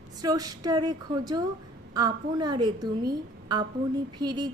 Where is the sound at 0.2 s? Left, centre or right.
Centre.